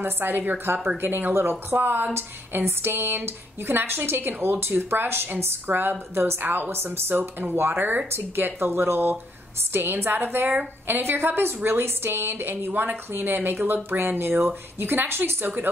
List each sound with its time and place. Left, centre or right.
0.0 s speech: right
15.4 s speech: right